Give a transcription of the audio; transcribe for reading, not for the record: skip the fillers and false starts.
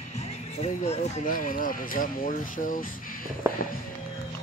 I think you gotta open that one up. Is that mortar shells?